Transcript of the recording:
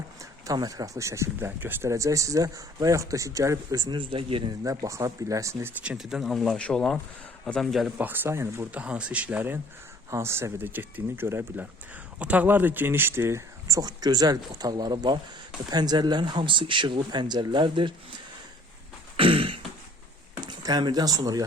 Tam ətraflı şəkildə göstərəcək sizə və yaxud da ki, gəlib özünüz də yerində baxa bilərsiniz. Tikintidən anlayışı olan adam gəlib baxsa, yəni burada hansı işlərin hansı səviyyədə getdiyini görə bilər. Otaqlar da genişdir, çox gözəl otaqları var və pəncərələrin hamısı işıqlı pəncərələrdir. Təmirdən sonra.